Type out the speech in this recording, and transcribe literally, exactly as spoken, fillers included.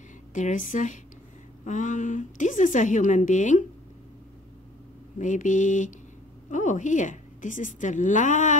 There is a, um, this is a human being. Maybe, oh, here, this is the last.